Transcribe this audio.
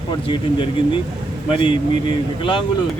ఏర్పాటు చేయడం జరిగింది. మరి మీరు వికలాంగులు.